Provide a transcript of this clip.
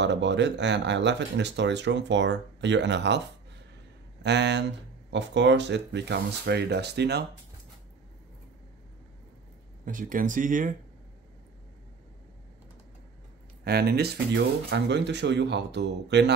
About it, and I left it in the storage room for a year and a half, and of course it becomes very dusty now, as you can see here. And in this video, I'm going to show you how to clean